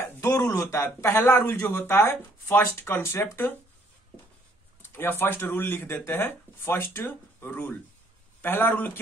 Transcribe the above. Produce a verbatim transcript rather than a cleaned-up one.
दो रूल होता है। पहला रूल जो होता है फर्स्ट कंसेप्ट या फर्स्ट रूल लिख देते हैं, फर्स्ट रूल। पहला रूल।